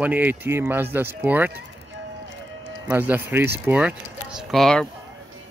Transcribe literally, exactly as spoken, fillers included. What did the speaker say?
twenty eighteen Mazda Sport, Mazda three Sport. This car.